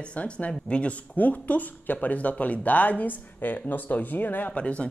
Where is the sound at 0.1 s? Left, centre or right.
Left.